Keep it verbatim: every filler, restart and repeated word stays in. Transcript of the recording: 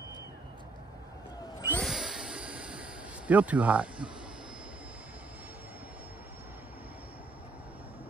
Still too hot.